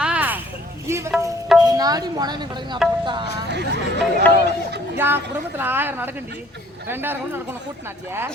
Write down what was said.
இவ நாடி மொனன்னு கிடக்குங்க. அப்பதான் என் குடும்பத்துல 1000 நடக்குண்டி, 2000 கூட நடக்கணும். கூட்டினாச்சிய.